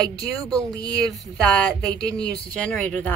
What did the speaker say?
I do believe that they didn't use the generator that